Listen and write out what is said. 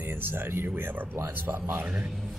The inside here we have our blind spot monitor.